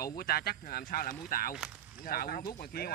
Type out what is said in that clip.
Của ta chắc làm sao là mũi tàu. Mũi tàu thuốc ngoài kia.